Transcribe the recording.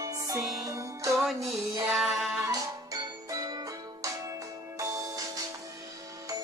Sintonia.